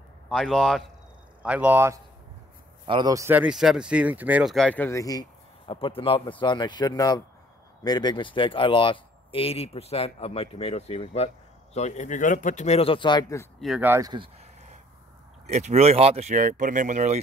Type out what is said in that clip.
I lost. Out of those 77 seedling tomatoes, guys, because of the heat, I put them out in the sun. I shouldn't have made a big mistake. I lost 80% of my tomato seedlings. But so if you're going to put tomatoes outside this year, guys, because it's really hot this year, put them in when they're at least